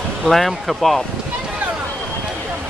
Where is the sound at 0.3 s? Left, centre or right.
Centre.